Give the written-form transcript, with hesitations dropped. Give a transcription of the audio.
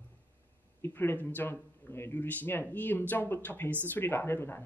E 플랫 음정을 누르시면 이 음정부터 베이스 소리가 아래로 나는.